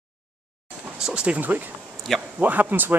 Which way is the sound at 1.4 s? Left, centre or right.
Right.